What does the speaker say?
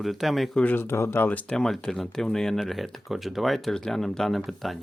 Буде тема, яку ви вже здогадались, тема альтернативної енергетики. Отже, давайте розглянемо дане питання.